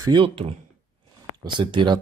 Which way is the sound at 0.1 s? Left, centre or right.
Right.